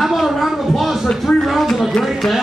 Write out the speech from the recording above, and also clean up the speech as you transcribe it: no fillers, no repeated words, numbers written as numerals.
How about a round of applause for 3 rounds of a great battle?